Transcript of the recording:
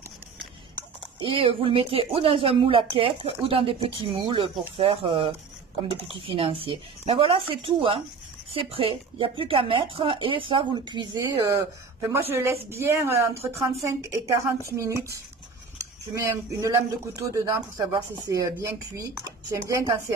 Et vous le mettez ou dans un moule à cake ou dans des petits moules pour faire comme des petits financiers. Mais voilà, c'est tout, hein. C'est prêt. Il n'y a plus qu'à mettre et ça, vous le cuisez. Enfin, moi, je le laisse bien entre 35 et 40 minutes. Je mets une lame de couteau dedans pour savoir si c'est bien cuit. J'aime bien quand c'est